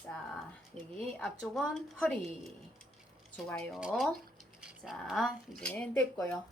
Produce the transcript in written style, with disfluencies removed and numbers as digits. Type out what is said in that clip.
자, 여기 앞쪽은 허리. 좋아요. 자, 이제 됐고요.